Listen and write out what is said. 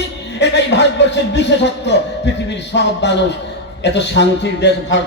এটাই ভারতবর্ষের বিশেষত্ব। পৃথিবীর সব মানুষ এত শান্তির দেশ ভারত।